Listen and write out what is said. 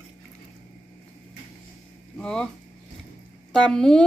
Ó. Tá muito.